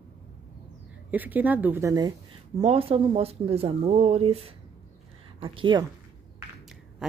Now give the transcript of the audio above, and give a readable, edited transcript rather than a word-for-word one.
Eu fiquei na dúvida, né? Mostro ou não mostro pros meus amores? Aqui, ó.